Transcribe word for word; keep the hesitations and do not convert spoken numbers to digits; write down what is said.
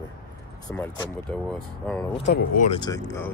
Somebody tell me what that was. I don't know. What type of oil they take? Oh.